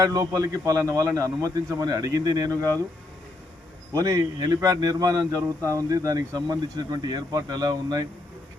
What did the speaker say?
లోపలికి పలానా వాళ్ళని అనుమతించమని అడిగింది నేను కాదు. పోనీ హెలిప్యాడ్ నిర్మాణం జరుగుతూ ఉంది, దానికి సంబంధించినటువంటి ఏర్పాట్లు ఎలా ఉన్నాయి,